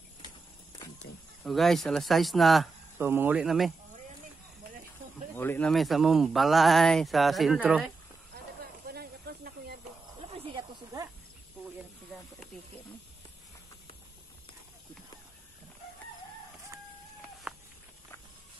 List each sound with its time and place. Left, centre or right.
1.4 s speech: centre
5.3 s speech: centre
8.8 s snake: right
10.3 s snake: centre
17.5 s walk: centre